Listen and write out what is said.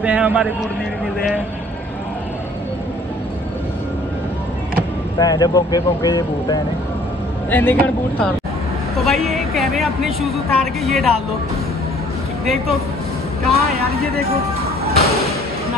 हैं हमारे बूट नहीं मिल रहे हैं। भैन बोंगे बोंगे जे बूट हैं ने। बूट उतार। तो भाई ये कह रहे हैं अपने शूज उतार के ये डाल दो। देख तो कहाँ यार, ये देखो।